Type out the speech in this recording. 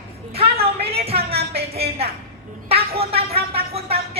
ถ้าเราไม่ได้ทำงานเป็นทีมน่ะต่างคนต่างทำต่างคนต่าง